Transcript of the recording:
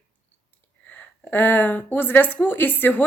У зв'язку із сьогодні.